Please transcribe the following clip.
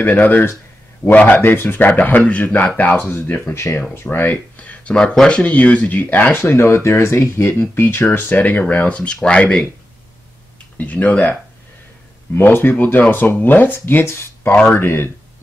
And others, well, they've subscribed to hundreds, if not thousands, of different channels, right? So my question to you is, did you actually know that there is a hidden feature setting around subscribing? Did you know that? Most people don't. So let's get started.